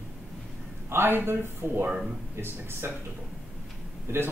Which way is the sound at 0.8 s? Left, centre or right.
Right.